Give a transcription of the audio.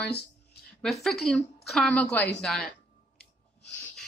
With freaking caramel glaze on it.